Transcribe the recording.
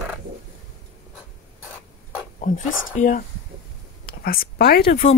Und wisst ihr, was beide Würmer